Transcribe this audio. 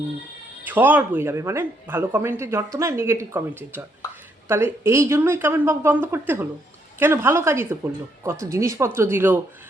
ঝড় বয়ে যাবে। মানে ভালো কমেন্টের ঝড় তো নয়, নেগেটিভ কমেন্টের ঝড়। তাহলে এই জন্যই কমেন্ট বক্স বন্ধ করতে হলো কেন? ভালো কাজই তো করলো, কত জিনিসপত্র দিল।